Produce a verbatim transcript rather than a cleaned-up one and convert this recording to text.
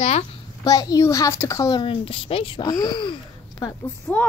That, but you have to color in the space rocket. But before.